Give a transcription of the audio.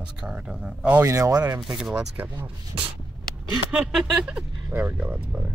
This car doesn't. Oh, you know what? I haven't taken the lens cap off. There we go. That's better.